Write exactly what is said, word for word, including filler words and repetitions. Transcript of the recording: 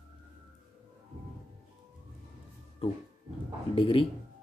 Two degree.